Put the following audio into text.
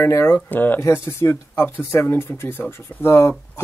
Narrow. Yeah. It has to suit up to 7 infantry soldiers. The